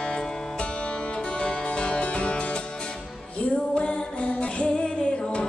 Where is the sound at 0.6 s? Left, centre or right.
Left.